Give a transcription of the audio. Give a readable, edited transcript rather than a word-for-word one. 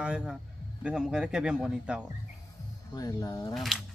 De esa mujer es que es bien bonita vos. Pues la gran.